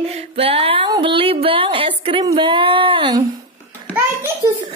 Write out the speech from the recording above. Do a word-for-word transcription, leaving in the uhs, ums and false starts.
Bang, beli bang, es krim bang. Lagi jus.